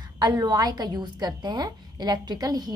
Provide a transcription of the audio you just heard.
Alloy का use करते हैं इलेक्ट्रिकल।